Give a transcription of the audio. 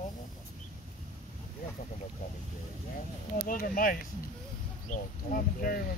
You're not talking about Tom and Jerry, yeah? No, those are mice. No, Tom and Jerry were.